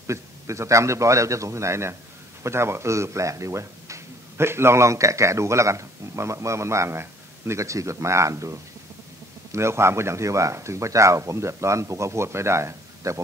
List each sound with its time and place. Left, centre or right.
0.0 s speech: right